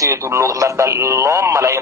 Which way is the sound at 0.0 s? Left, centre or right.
Right.